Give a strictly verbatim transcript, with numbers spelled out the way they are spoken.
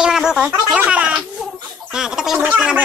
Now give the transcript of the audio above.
Yung mga buko. Hello, Sarah. Yan, ito po yung buko, mga buko.